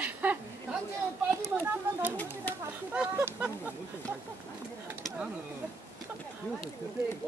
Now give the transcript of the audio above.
단체 빠지면 한번 더 봅시다. 갑시다. 나는 여기서.